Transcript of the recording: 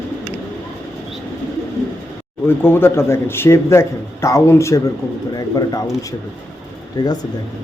ওই কবুতরটা দেখেন, শেপ দেখেন, ডাউন শেপের কবুতর, একবারে ডাউন শেপের, ঠিক আছে? দেখেন।